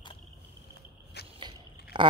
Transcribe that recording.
All